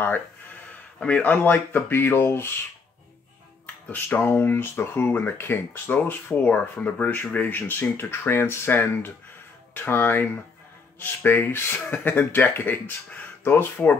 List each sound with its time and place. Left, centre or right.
0.7 s speech: centre; by 2.5 s left
3.6 s speech: left